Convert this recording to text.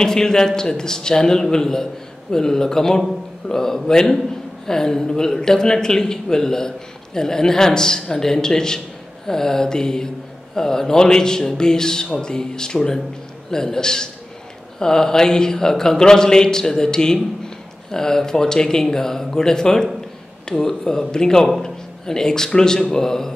I feel that this channel will come out well and will definitely enhance and enrich the knowledge base of the student learners. I congratulate the team for taking good effort to bring out an exclusive.